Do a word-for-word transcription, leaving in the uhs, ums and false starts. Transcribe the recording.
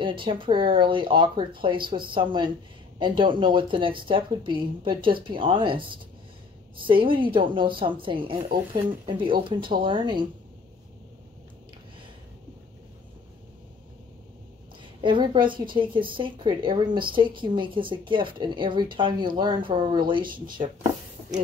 In a temporarily awkward place with someone and don't know what the next step would be, but just be honest. Say when you don't know something and open and be open to learning. Every breath you take is sacred. Every mistake you make is a gift, and every time you learn from a relationship